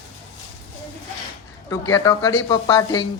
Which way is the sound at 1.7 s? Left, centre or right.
Centre.